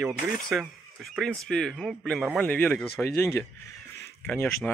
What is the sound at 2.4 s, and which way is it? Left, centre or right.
Speech, left.